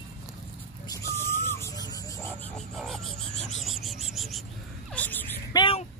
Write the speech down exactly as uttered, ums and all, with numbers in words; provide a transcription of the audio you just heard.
Meow.